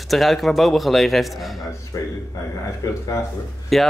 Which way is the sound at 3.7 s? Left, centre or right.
Centre.